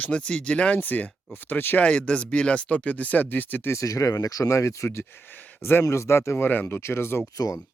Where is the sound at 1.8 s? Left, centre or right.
Left.